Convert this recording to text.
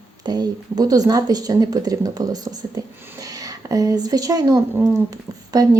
Та й буду знати, що не потрібно пилососити. Звичайно, в певні